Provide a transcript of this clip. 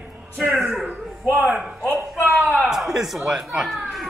2, 1, oppa! It's wet. Fuck.